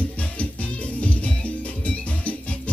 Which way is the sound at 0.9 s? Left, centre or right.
Left.